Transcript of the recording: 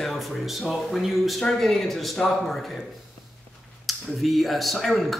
Down for you. So when you start getting into the stock market, the siren